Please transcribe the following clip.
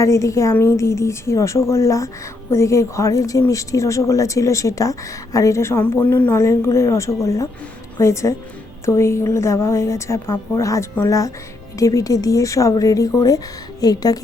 আর এদিকে আমি দিয়ে দিয়েছি রসগোল্লা, ওদিকে ঘরের যে মিষ্টি রসগোল্লা ছিল সেটা, আর এটা সম্পূর্ণ নলেন গুড়ের রসগোল্লা হয়েছে। তো এইগুলো দেওয়া হয়ে গেছে। আর পাঁপড়, হাজমোলা, পিঠে পিঠে দিয়ে সব রেডি করে এইটাকে।